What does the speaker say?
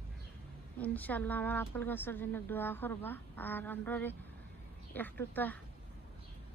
ইনশাল্লাহ আমার আপেল গাছের জন্য দোয়া করবা। আর আমরা একটু তা।